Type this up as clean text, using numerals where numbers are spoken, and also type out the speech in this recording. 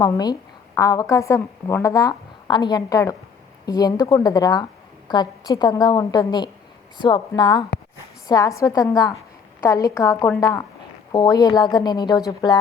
Mummy, ఆ అవకాశం ఉండదా అని అంటాడు. ఎందుకు ఉండదురా, ఖచ్చితంగా ఉంటుంది. స్వప్న శాశ్వతంగా తల్లి కాకుండా పోయేలాగా నేను ఈరోజు ప్లాన్.